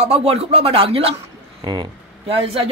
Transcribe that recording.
Bà quên khúc đó bà đờn dữ lắm. Ừ. Rồi.